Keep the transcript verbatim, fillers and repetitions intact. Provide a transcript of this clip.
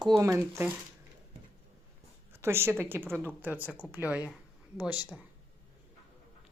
Коменти. Хто ще такі продукти оце купляє? Бачите.